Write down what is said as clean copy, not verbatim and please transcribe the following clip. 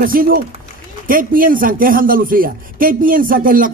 Residuos? ¿Qué piensan que es Andalucía? ¿Qué piensan que es la